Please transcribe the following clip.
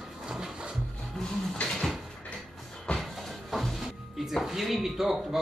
It's a hearing we talked about.